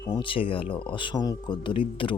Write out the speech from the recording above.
পৌঁছে গেল অসংখ্য দরিদ্র।